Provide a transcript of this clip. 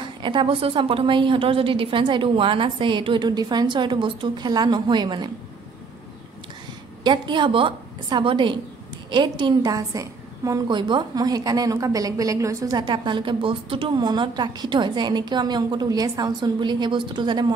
এটা বস্তু চাম প্ৰথমে, ইহঁতৰ যদি ডিফাৰেঞ্চ এইটো ওৱান আছে, এইটো ডিফাৰেঞ্চৰ এইটো বস্তু খেলা নহয়। মানে ইয়াত কি হ'ব চাব দেই, এই তিনিটা আছে, মন কৰিব। মই সেইকাৰণে এনেকুৱা বেলেগ বেলেগ লৈছোঁ, যাতে আপোনালোকে বস্তুটো মনত ৰাখি থয় যে এনেকৈও আমি অংকটো উলিয়াই চাওঁচোন বুলি, সেই বস্তুটো যাতে।